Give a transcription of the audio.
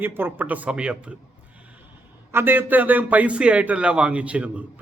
പുറപ്പെട്ട സമയത്ത് അദ്ദേഹം പൈസയായിട്ടല്ല വാങ്ങിച്ചിരുന്നത്.